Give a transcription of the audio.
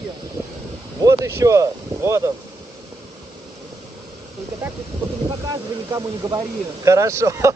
Вот еще, вот он. Только так, только не показывай, никому не говори. Хорошо.